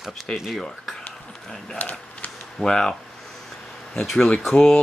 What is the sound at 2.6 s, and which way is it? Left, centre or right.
Speech, centre.